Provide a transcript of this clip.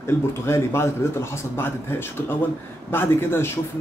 البرتغالي بعد التبديلات اللي حصلت بعد انتهاء الشوط الأول. بعد كده شفنا.